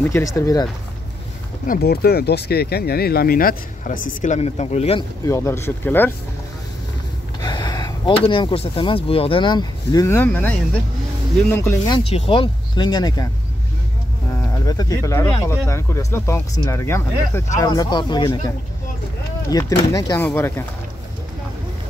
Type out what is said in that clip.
Kelishtirib beradi. Mana borti doska ekan, ya'ni laminat, rossiyskiy laminatdan qo'yilgan. U yoqda reshotkalar. Oldini ham ko'rsataman, bu yoqdan ham linoleum, mana endi linoleum qilingan, chexol qilingan ekan. Albatta tepalari holatlarini ko'ryapsizlar, tom qismlariga ham albatta charmlar tortilgan ekan. 7000 dan kami bor ekan.